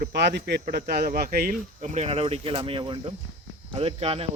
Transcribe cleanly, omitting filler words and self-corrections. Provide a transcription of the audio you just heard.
பாதிப்பு ஏற்படுத்தாத வகையில் நம்முடைய நடவடிக்கைகள் அமைய வேண்டும். அதற்கான.